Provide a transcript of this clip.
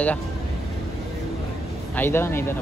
जा. हाँ, इधर ना, इधर.